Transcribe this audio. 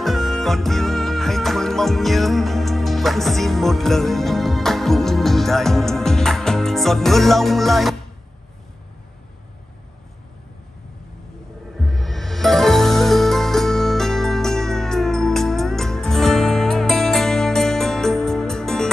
Còn yêu hay thôi mong nhớ, vẫn xin một lời cũng đành. Giọt mưa long lanh.